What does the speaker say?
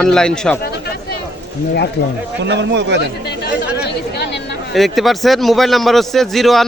Online shop. Phone number mobile করে দেন। দেখতে পাচ্ছেন, মোবাইল নাম্বার হচ্ছে 01।